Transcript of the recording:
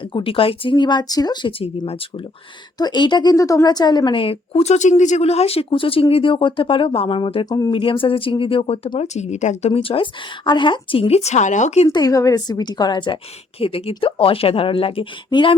গুটি কয়েক চিংড়ি মাছ ছিল, সেই চিংড়ি মাছগুলো। তো এইটা কিন্তু তোমরা চাইলে মানে কুচো চিংড়ি যেগুলো হয় সেই কুচো চিংড়ি দিয়েও করতে পারো, বা আমার মতো এরকম মিডিয়াম সাইজের চিংড়ি দিয়েও করতে পারো। চিংড়িটা একদমই চয়েস। আর হ্যাঁ, চিংড়ি ছাড়াও কিন্তু এইভাবে রেসিপিটি করা যায়, খেতে কিন্তু অসাধারণ লাগে। নিরামিষ।